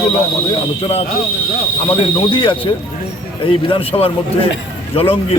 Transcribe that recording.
আমাদের আলোচনা আছে। আমাদের নদী আছে এই বিধানসভার মধ্যে, জলঙ্গি।